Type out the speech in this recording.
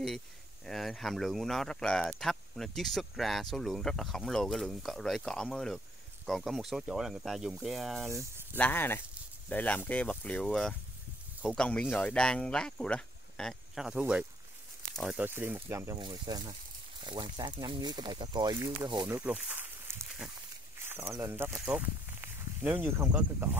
Hàm lượng của nó rất là thấp, nó chiết xuất ra số lượng rất là khổng lồ cái lượng rễ cỏ mới được. Còn có một số chỗ là người ta dùng cái lá này để làm cái vật liệu thủ công mỹ nghệ đan lát rồi đó. Đấy, rất là thú vị. Rồi tôi sẽ đi một vòng cho mọi người xem ha, quan sát ngắm nghía cái bầy cá koi dưới cái hồ nước luôn. Cỏ lên rất là tốt. Nếu như không có cái cỏ.